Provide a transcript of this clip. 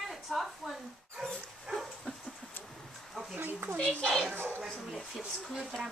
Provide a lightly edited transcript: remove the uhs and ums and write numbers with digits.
Kind of tough when Okay, that feels good, but I'm.